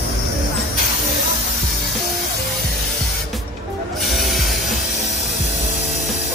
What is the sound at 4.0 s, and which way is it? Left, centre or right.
Spray, centre.